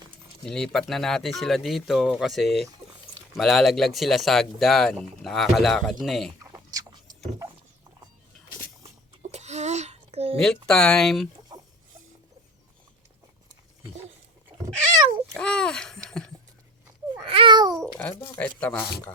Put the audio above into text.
Nilipat na natin sila dito kasi malalaglag sila sa hagdan. Nakakalakad na eh. Milk time! Ah! Ah, bakit tamaan ka?